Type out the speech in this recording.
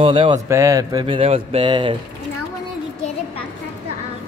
Oh, that was bad, baby. That was bad. And I wanted to get it back at the